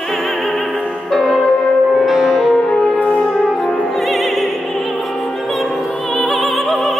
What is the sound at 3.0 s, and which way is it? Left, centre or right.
French horn, left.